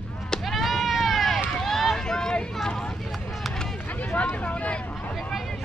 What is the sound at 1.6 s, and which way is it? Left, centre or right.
Run, centre.